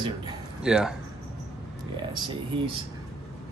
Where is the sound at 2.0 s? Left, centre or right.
Centre.